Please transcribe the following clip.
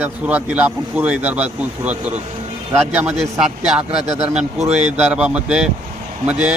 सुरुवातीला आपण पूर्व विदर्भातून सुरुवात करू. राज्यामध्ये 7 ते 11च्या दरम्यान पूर्व विदर्भामध्ये म्हणजे.